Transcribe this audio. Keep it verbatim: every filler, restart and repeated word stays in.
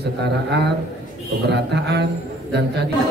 Kesetaraan, pemerataan, dan keadilan.